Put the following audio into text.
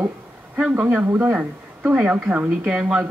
香港有好多人都係有強烈嘅愛。